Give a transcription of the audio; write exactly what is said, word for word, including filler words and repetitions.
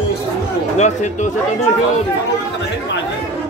Não acertou, acertou no jogo.